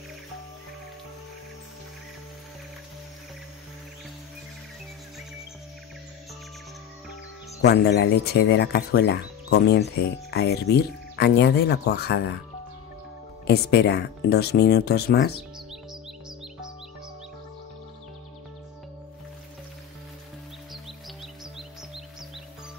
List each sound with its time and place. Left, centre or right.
7.6 s speech: left
13.5 s speech: left